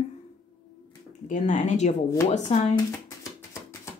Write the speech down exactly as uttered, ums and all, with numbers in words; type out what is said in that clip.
Again, that energy of a water sign.